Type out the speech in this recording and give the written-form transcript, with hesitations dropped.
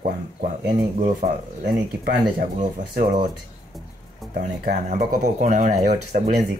Kwa yani gorofa, yani kipande cha gorofa, sio lote itaonekana, ambako hapo ulikuwa unaona yote sababu lenzi.